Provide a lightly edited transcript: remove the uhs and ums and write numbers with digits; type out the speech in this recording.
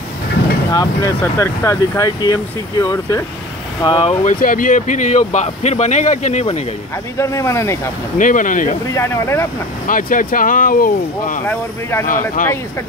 आपने सतर्कता दिखाई टीएमसी की ओर से। वैसे अब ये फिर बनेगा कि नहीं बनेगा ये? अभी इधर नहीं बनाने का अपना। नहीं बनाने का। ब्रिज आने वाला है ना अपना। अच्छा, हाँ, वो फ्लाईओवर ब्रिज आने वाला है। इसका।